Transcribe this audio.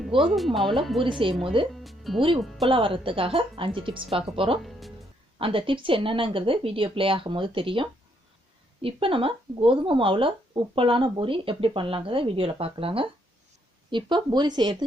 கோதுமை மாவில் பூரி செய்யும் போது பூரி உப்பெல்லாம் வர்றதுக்காக 5 டிப்ஸ் பார்க்க போகிறோம். அந்த டிப்ஸ் என்னென்னங்கிறது வீடியோ ப்ளே ஆகும்போது தெரியும். இப்போ நம்ம கோதுமை மாவில் உப்பலான பூரி எப்படி பண்ணலாங்கிறத வீடியோவில் பார்க்கலாங்க. இப்போ பூரி செய்யறதுக்கு